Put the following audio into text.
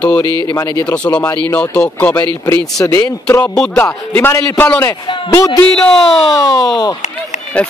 Tori, rimane dietro solo Marino, tocco per il Prince, dentro Budda, rimane lì il pallone, Buddino! E